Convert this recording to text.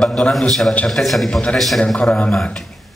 Abbandonandosi alla certezza di poter essere ancora amati.